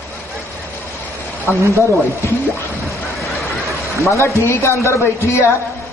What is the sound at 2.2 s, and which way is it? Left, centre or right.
Speech, left.